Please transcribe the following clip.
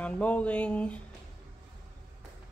Molding.